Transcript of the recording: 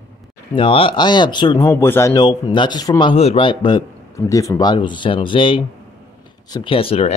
Now, I have certain homeboys I know, not just from my hood, right, but from different barrios in San Jose. Some cats that are